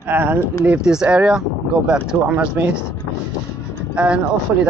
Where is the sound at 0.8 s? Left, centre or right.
Centre.